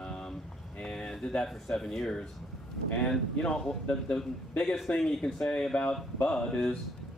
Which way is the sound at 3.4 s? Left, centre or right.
Centre.